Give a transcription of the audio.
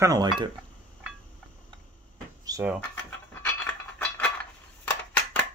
Kind of like it. So.